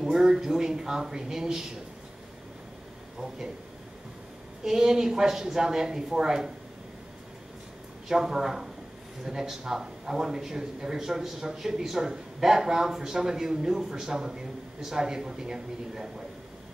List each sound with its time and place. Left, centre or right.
0.0 s a man's voice: centre
4.6 s a man's voice: centre
8.1 s a man's voice: centre